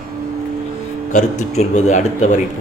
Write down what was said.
கருத்து சொல்வது அடுத்தவரை.